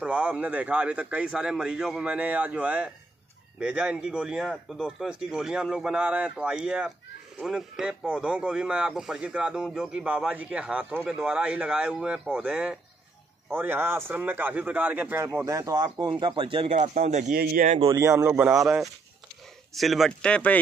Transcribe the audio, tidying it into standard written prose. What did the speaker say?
प्रभाव हमने देखा। अभी तक कई सारे मरीजों पर मैंने आज जो है भेजा इनकी गोलियां। तो दोस्तों इसकी गोलियां हम लोग बना रहे हैं। तो आइए उनके पौधों को भी मैं आपको परिचित करा दूं जो कि बाबा जी के हाथों के द्वारा ही लगाए हुए हैं पौधे हैं। और यहाँ आश्रम में काफ़ी प्रकार के पेड़ पौधे हैं, तो आपको उनका परिचय भी कराता हूँ। देखिए ये हैं गोलियाँ हम लोग बना रहे हैं सिलबट्टे पे।